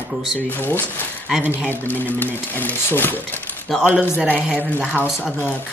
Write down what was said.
Grocery hauls. I haven't had them in a minute and they're so good. The olives that I have in the house are the